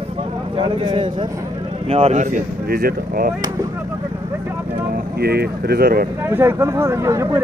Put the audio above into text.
मैं आर्मी से visit of ये रिजर्वर।